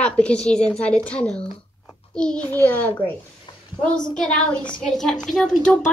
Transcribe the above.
Out because she's inside a tunnel. Yeah, great. Rose, get out, you scaredy cat. Penelope, don't bite.